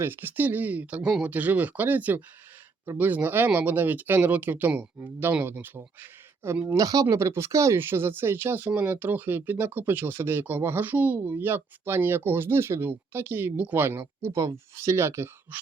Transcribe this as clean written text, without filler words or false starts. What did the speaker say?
Корейський стиль і, так би мовити, живих корейців приблизно М або навіть N років тому, давно, одним словом. Нахабно припускаю, що за цей час у мене трохи піднакопичилося деякого багажу, як в плані якогось досвіду, так і буквально купа всіляких.